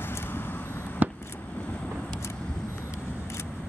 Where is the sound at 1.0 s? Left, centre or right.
Right.